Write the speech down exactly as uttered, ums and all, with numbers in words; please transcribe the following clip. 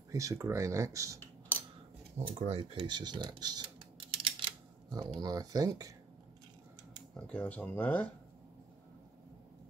Piece of grey next. What grey piece is next? That one, I think. That goes on there.